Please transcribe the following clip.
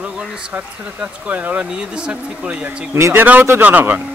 জনগণের স্বার্থের কাজ করে না, ওরা নিজেদের স্বার্থে করে যাচ্ছে। নিজেরাও তো জনগণ।